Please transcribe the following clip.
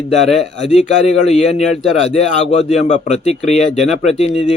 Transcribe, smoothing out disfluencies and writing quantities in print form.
ಇದ್ದಾರೆ. ಅಧಿಕಾರಿಗಳು ಏನು ಹೇಳ್ತಾರೆ ಅದೇ ಆಗೋದು ಎಂಬ ಪ್ರತಿಕ್ರಿಯೆ ಜನಪ್ರತಿನಿಧಿ.